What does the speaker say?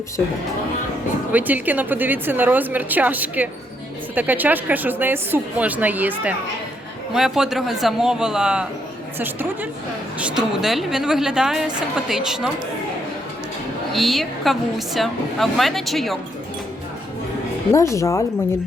Всього. Ви тільки но подивіться на розмір чашки. Це така чашка, що з неї суп можна їсти. Моя подруга замовила, це штрудель? Штрудель. Він виглядає симпатично. І кавуся. А в мене чайок. На жаль, мені.